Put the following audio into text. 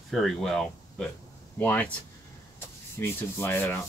very well, but white, you need to lay that out.